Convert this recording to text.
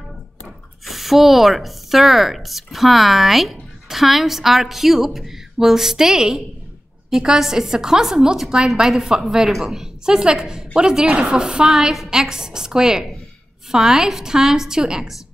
4/3 pi times r cubed will stay because it's a constant multiplied by the variable. So it's like, what is the derivative of 5x squared? 5 times 2x.